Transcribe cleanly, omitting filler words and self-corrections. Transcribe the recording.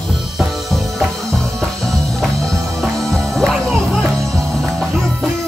One more thing. If you